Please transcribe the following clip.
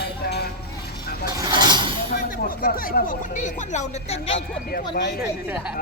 แต่พวกกระเทยพวกคนดีคนเราเนี่ยเต้นไงคนคนไง